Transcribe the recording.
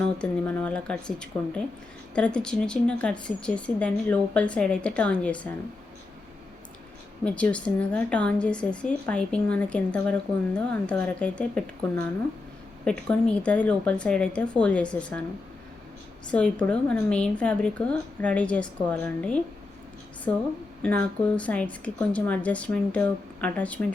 అవుతుంది మనం అలా కట్స్ ఇచ్చుకుంటే. తర్వాత చిన్న చిన్న కట్స్ ఇచ్చేసి దాన్ని లోపల సైడ్ అయితే టర్న్ చేశాను. మీరు చూస్తున్నాగా టర్న్ చేసేసి పైపింగ్ మనకి ఎంతవరకు ఉందో అంతవరకు అయితే పెట్టుకున్నాను. పెట్టుకొని మిగతాది లోపల సైడ్ అయితే ఫోల్డ్ చేసేసాను. సో ఇప్పుడు మనం main fabric ready చేసుకోవాలండి. సో నాకు సైడ్స్కి కొంచెం అడ్జస్ట్మెంట్ అటాచ్మెంట్.